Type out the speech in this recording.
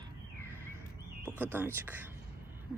Bu kadarcık.